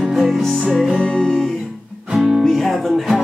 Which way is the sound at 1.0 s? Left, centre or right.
Centre.